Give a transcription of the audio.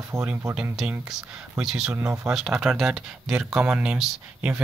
Four important things which you should know first. After that, their common names.